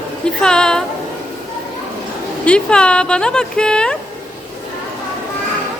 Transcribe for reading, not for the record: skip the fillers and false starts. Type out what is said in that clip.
Hifa. Hifa bana bakın.